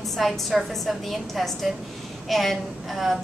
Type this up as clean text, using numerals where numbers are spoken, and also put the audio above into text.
Inside surface of the intestine, and